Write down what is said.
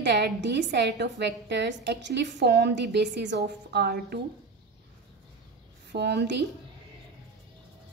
That these set of vectors actually form the basis of R2, form the